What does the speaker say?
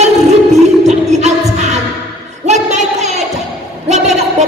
Rebuilda i-altare. Wathi mayiqeda wabeka.